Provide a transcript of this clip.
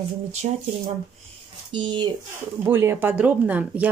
Замечательно. И более подробно я